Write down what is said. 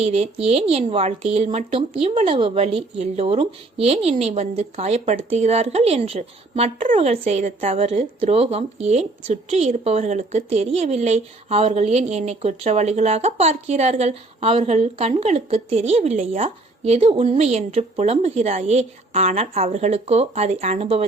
செய்தேன்? ஏன் என் வாழ்க்கையில் மட்டும் இவ்வளவு வலி? எல்லோரும் ஏன் என்னை வந்து காயப்படுத்துகிறார்கள் என்று. மற்றவர்கள் செய்த தவறு, துரோகம் ஏன் சுற்றி இருப்பவர்களுக்கு தெரியவில்லை? அவர்கள் ஏன் என்னை குற்றவாளிகளாக பார்க்கிறார்கள்? அவர்கள் கண்களுக்கு தெரியவில்லையா எது உண்மை என்று புலம்புகிறாயே? ஆனால் அவர்களுக்கோ அதை அனுபவ.